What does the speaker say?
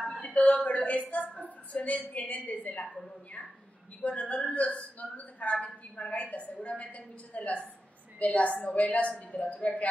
Y todo, pero estas construcciones vienen desde la colonia y bueno, no nos dejará mentir Margarita, seguramente muchas de las novelas o literatura que